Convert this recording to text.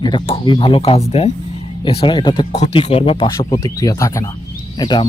এটা খুবই ভালো কাজ দেয়। এছাড়া এটাতে ক্ষতিকর বা পার্শ্ব প্রতিক্রিয়া থাকে না। এটা।